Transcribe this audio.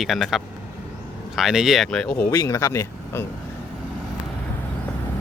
กันนะครับ ขายในแยกเลย โอ้โห วิ่งนะครับนี่